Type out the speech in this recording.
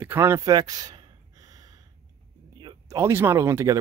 The Carnifex, all these models went together.